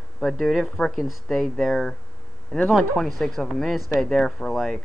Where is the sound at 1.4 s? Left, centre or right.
Centre.